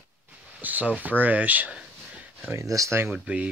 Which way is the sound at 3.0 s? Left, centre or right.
Centre.